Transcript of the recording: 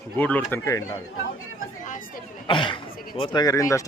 ಗೂಡ್ಲೂರು ತನಕ ಎಂಡ್ ಆಗುತ್ತೆ. ಕೋತಗಿರಿಯಿಂದ.